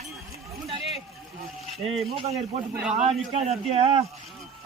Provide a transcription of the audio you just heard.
ஏய், மூக்கங்கறி போட்டு போடுறா, நிக்காத அப்படியே.